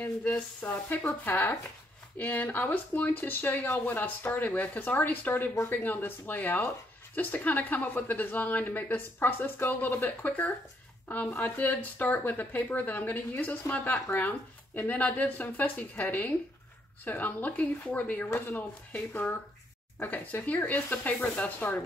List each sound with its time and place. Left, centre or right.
0.3 s speech: left